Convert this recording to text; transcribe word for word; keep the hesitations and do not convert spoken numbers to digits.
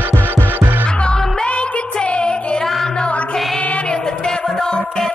I'm gonna make it take it, I know I can if the devil don't get.